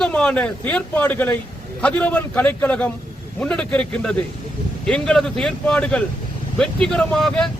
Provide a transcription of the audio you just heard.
செயற்பாடுகளை கதிரவன் கலைக்கழகம் முன்னெடுக்க இருக்கின்றது. எங்களது செயற்பாடுகள் வெற்றிகரமாக.